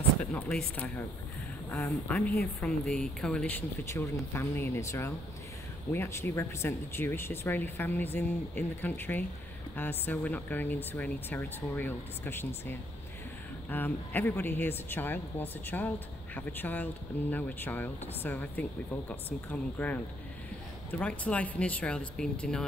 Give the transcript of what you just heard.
Last but not least, I hope. I'm here from the Coalition for Children and Family in Israel. We actually represent the Jewish Israeli families in the country, so we're not going into any territorial discussions here. Everybody here is a child, was a child, have a child, and know a child, so I think we've all got some common ground. The right to life in Israel has been denied.